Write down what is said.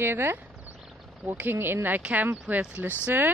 Together, walking in a camp with Lucerne.